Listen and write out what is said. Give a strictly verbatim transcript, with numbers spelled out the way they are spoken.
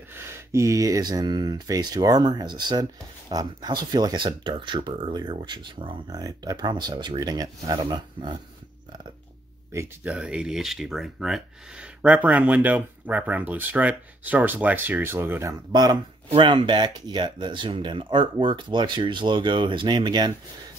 He is in Phase two armor, as I said. Um, I also feel like I said Dark Trooper earlier, which is wrong. I, I promise I was reading it. I don't know. Uh, uh, A D H D brain, right? Wraparound window, wraparound blue stripe, Star Wars The Black Series logo down at the bottom. Round back, you got the zoomed in artwork, the Black Series logo, his name again.